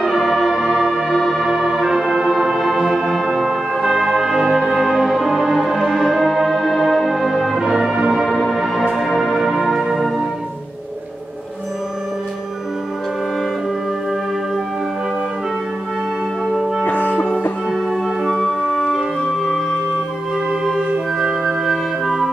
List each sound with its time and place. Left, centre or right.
0.0 s music: centre
1.1 s music: centre
1.4 s music: centre
16.8 s music: left
17.6 s music: centre
21.5 s music: centre